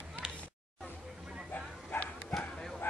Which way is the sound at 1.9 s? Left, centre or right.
Left.